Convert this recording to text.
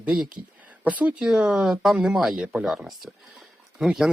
Де який. По суті, там немає полярності. Ну, я не